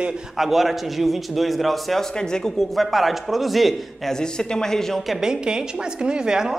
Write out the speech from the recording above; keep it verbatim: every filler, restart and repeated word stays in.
Agora atingiu vinte e dois graus Celsius, quer dizer que o coco vai parar de produzir, né? Às vezes você tem uma região que é bem quente, mas que no inverno